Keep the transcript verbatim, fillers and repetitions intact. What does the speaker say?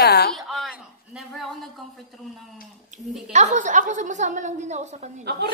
C R. Never ako nag-comfort room ng hindi kayo. Ako, ako sumasama lang din ako sa kanila. Ako.